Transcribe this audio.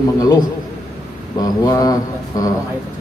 Mengeluh bahwa.